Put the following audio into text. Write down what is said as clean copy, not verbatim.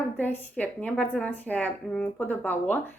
Naprawdę świetnie, bardzo nam się podobało.